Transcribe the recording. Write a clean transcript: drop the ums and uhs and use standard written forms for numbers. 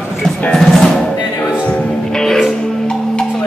And it was.